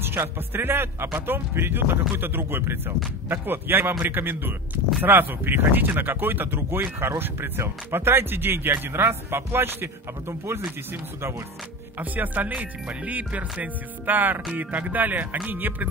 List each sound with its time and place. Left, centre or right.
0.0 s speech: right
12.0 s speech: right